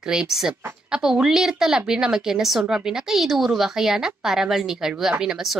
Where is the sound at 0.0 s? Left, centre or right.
Centre.